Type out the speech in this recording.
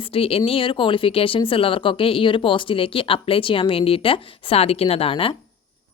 എന്നീ ഒരു ക്വാളിഫിക്കേഷൻസ് ഉള്ളവർക്കൊക്കെ ഈ ഒരു പോസ്റ്റിലേക്ക് അപ്ലൈ ചെയ്യാൻ വേണ്ടിയിട്ട് സാധിക്കുന്നതാണ്.